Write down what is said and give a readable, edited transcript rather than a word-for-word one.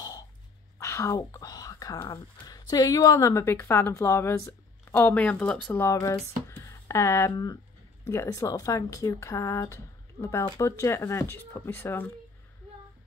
How, oh, I can't. So you all know I'm a big fan of Laura's. All my envelopes are Laura's. You get this little thank you card, LaBelle Budget, and then she's put me some.